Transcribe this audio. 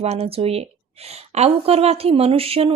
જોઈએ. આવું કરવાથી મનુષ્યનું